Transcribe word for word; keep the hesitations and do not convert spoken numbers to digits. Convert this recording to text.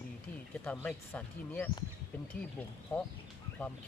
ดีที่จะทำให้สถานที่เนี้ยเป็นที่บ่มเพาะความ